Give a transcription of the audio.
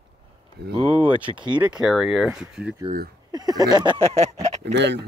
Yeah. Ooh, a Chiquita carrier. A Chiquita carrier. And then